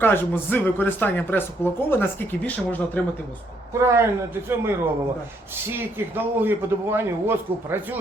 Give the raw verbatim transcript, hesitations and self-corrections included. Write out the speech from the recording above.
Кажемо, з використанням пресу Кулакова, наскільки більше можна отримати воску. Правильно, для цього ми і робимо. Да. Всі технології по добуванню воску працюють.